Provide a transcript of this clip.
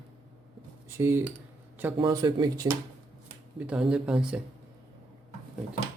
Şeyi çakmağı sökmek için bir tane de pense. Evet.